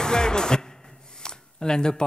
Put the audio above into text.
Orlando.